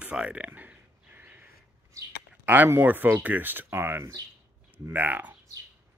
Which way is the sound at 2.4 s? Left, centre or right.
Right.